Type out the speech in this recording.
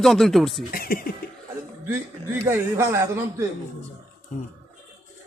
যন্ত্র উঠে পড়ছি। দুই গাড়ি ভালো এত নামতে।